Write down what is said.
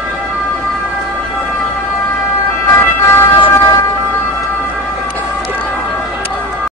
(no speech)